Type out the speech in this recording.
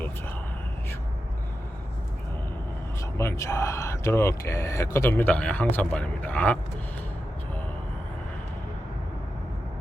자, 선반 잘 들어가 깨끗합니다. 항선반입니다. 자.